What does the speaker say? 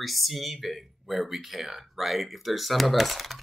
Receiving where we can, right? If there's some of us